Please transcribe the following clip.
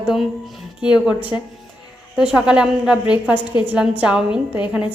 একদম কীও করছে। তো সকালে আমরা ব্রেকফাস্ট খেয়েছিলাম চাউমিন। তো এখানে।